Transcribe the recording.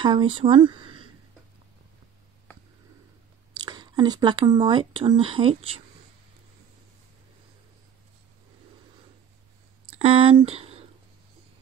Harry's one, and it's black and white on the H. And